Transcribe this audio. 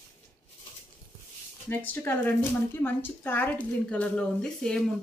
Next colour అండి మనకి మంచి ప్యారెట్ గ్రీన్ కలర్లో ఉంది. సేమ్.